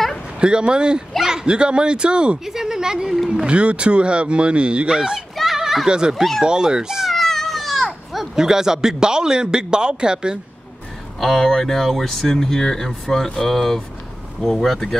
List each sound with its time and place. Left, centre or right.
0.4 s speech: centre
3.4 s speech: right
5.3 s children playing: centre
5.9 s speech: centre
7.2 s speech: centre
11.1 s speech: centre